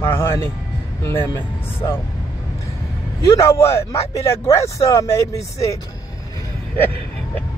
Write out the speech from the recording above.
My honey lemon. So, you know what? Might be that grandson made me sick.